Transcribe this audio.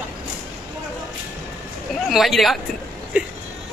Mobile गिरेगा।